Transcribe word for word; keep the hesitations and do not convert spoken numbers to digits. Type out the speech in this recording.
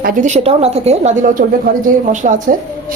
আর যদি সেটাও না থাকে, না দিলেও চলবে, ঘরে যে মশলা আছে।